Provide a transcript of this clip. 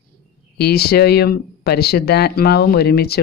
ഈശോയും പരിശുദ്ധാത്മാവും ഒരുമിച്ച്.